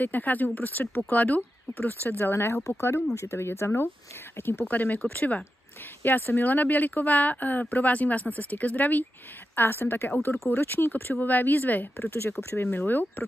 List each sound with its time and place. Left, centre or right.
0.0 s speech: left
4.6 s speech: left